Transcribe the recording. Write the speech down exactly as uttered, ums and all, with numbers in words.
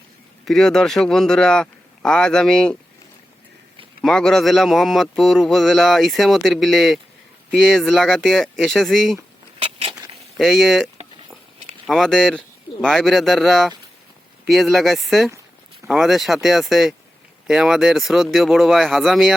প্রিয় দর্শক বন্ধুরা, আজ আমি মাগুরা জেলা মোহাম্মদপুর উপজেলা ইছামতির বিলে পেঁয়াজ লাগাতে এসেছি। এই এ, আমাদের ভাই বিরাদাররা পেঁয়াজ লাগাচ্ছে। আমাদের সাথে আছে এ আমাদের শ্রদ্ধেয় বড় ভাই হাজামিয়া।